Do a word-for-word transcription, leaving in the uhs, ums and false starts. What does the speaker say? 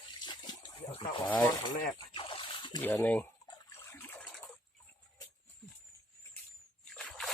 สุดท้าย คนแรก อีกอันหนึ่ง